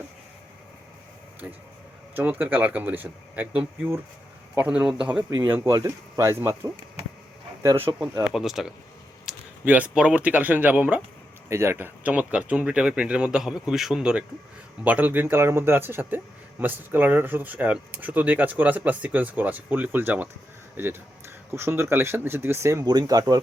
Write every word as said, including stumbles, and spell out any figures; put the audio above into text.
এই যে চমৎকার কালার কম্বিনেশন, একদম পিওর কটনের মধ্যে হবে, প্রিমিয়াম কোয়ালিটির, প্রাইস মাত্র তেরোশো পঞ্চাশ টাকা। ভিউয়ার্স, পরবর্তী কালেকশন যাবো আমরা। এই যে একটা চমৎকার চুনরি টাইপের প্রিন্টের মধ্যে হবে, খুবই সুন্দর, একটু বাটল গ্রিন কালারের মধ্যে আছে, সাথে মাস্টার্ড কালারের সুতো দিয়ে কাজ করা আছে, প্লাস সিকোয়েন্স করা আছে ফুললি ফুল জামাতে। এই যেটা খুব সুন্দর কালেকশন, নিচের দিকে same boring cutwork.